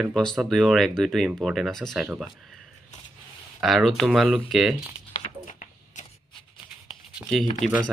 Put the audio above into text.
প্ৰশ্ন 2 আৰু 1 2টো ইম্পৰ্টেণ্ট আছে, চাই থবা। আৰু তোমালোকে কি শিকিবা?